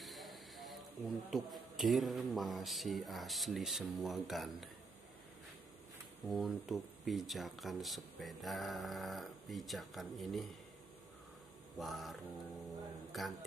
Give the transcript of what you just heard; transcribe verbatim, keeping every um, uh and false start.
Untuk gear masih asli semua gan. Untuk pijakan sepeda, pijakan ini baru ganti.